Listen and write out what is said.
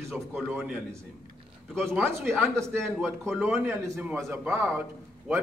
Of colonialism. Because once we understand what colonialism was about, what